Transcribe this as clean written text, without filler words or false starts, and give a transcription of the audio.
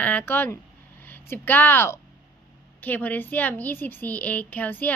อาร์กอน 19 K โพแทสเซียม 20 Ca แคลเซียม